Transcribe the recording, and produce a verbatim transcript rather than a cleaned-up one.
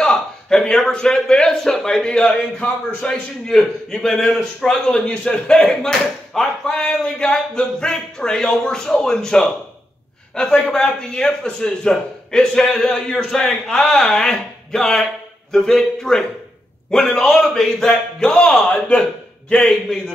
Have you ever said this? Maybe uh, in conversation you, you've been in a struggle and you said, hey man, I finally got the victory over so-and-so. Now think about the emphasis. Uh, it says uh, you're saying, I got the victory, when it ought to be that God gave me the